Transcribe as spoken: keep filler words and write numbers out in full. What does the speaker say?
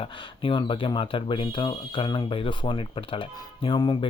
ನೀವು ಅವನ ಬಗ್ಗೆ ಮಾತಾಡಬೇಡಿ ಅಂತ ಕರ್ಣಂಗೆ ಬೈದು ಫೋನ್ ಇಟ್ಬಿಡ್ತಾಳೆ. ನೀವು ಅಮ್ಮಂಗೆ.